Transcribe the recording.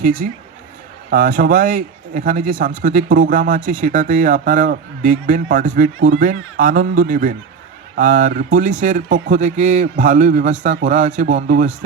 রেখেছি। সবাই এখানে যে সাংস্কৃতিক প্রোগ্রাম আছে সেটাতে আপনারা দেখবেন, পার্টিসিপেট করবেন, আনন্দ নেবেন। আর পুলিশের পক্ষ থেকে ভালোই ব্যবস্থা করা আছে, বন্দোবস্ত।